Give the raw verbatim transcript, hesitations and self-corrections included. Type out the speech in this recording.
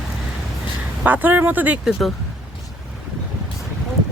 পাথরের মতো দেখতে তো।